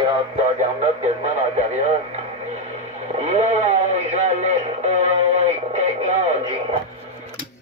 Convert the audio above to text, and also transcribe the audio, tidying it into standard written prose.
Rendu dans la garnotte quasiment dans la carrière. You know I always run this 408 technology.